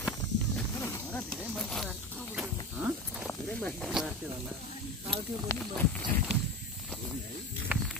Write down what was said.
धेरै मान्छे मार्थ्यो होला, पाल्थ्यो पनि।